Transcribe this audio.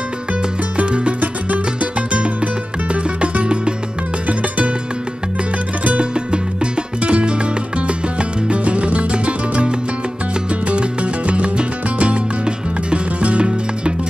(no speech)